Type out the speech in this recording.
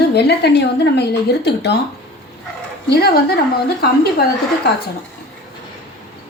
வெள்ளை தண்ணியை வந்து நம்ம இதில் இருத்துக்கிட்டோம். இதை வந்து நம்ம வந்து கம்பி பதத்துக்கு காய்ச்சணும்.